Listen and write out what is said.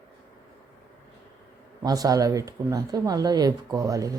మసాలా పెట్టుకున్నాక మళ్ళీ వేపుకోవాలి.